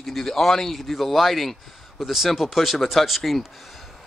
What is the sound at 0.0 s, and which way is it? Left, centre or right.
Speech, centre.